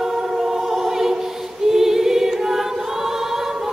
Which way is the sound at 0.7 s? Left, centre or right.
Centre.